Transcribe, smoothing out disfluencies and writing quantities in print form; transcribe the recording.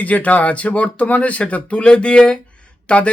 যেটা আছে বর্তমানে সেটা তুলে দিয়ে তাদের।